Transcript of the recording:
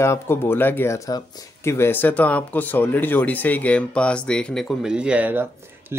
आपको बोला गया था कि वैसे तो आपको सॉलिड जोड़ी से ही गेम पास देखने को मिल जाएगा।